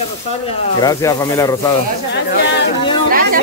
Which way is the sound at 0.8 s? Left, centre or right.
Centre.